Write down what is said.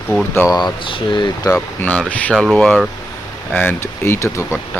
কাপড় দেওয়া আছে। এটা আপনার সালোয়ার অ্যান্ড এইটা দোপাট্টা।